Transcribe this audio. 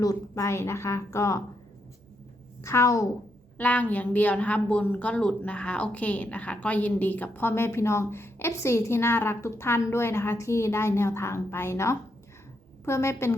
หลุดไปนะคะ ก็ เข้าล่างอย่างเดียวนะคะ บนก็หลุดนะคะ โอเคนะคะ ก็ยินดีกับพ่อแม่พี่น้อง FC ที่น่ารักทุกท่านด้วยนะคะ ที่ได้แนวทางไปเนาะ เพื่อไม่เป็น